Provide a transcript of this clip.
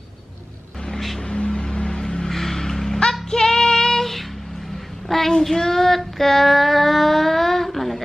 Oke, lanjut ke mana tadi?